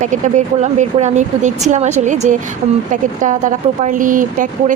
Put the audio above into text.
প্যাকেটটা বের করলাম, বের করে আমি একটু দেখছিলাম আসলে যে প্যাকেটটা তারা প্রপারলি প্যাক করে।